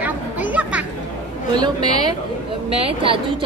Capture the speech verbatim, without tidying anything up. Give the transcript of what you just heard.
बोलो मैं मैं चाचू।